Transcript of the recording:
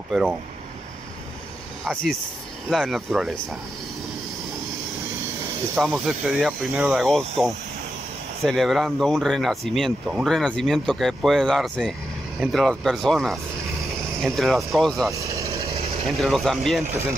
Pero así es la naturaleza. Estamos este día 1 de agosto celebrando un renacimiento que puede darse entre las personas, entre las cosas, entre los ambientes.